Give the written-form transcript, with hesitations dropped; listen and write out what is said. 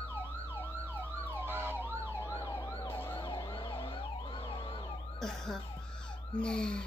Ne.